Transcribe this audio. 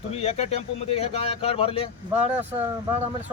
तुम्ही एका टेम्पोमध्ये ह्या गाया कार्ड भरल्या? 12 12.